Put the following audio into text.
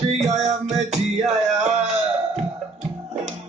भी आया मैं जी आया।